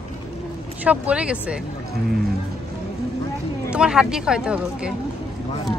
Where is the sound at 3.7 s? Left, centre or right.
Centre.